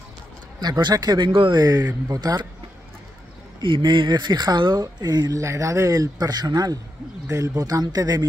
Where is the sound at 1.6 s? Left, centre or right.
Right.